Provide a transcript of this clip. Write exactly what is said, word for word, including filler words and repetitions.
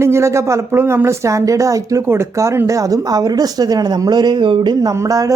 ഇഞ്ചിലൊക്കെ പലപ്പോഴും നമ്മൾ സ്റ്റാൻഡേർഡ് ഹൈറ്റിൽ കൊടുക്കാറുണ്ട്. അതും അവരുടെ ഇഷ്ടത്തിനാണ്. നമ്മളൊരു എവിടെയും നമ്മുടെ.